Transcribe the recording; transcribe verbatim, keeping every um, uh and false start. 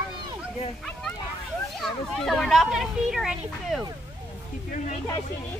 Yes. So we're not going to feed her any food. Keep your hands Because she needs.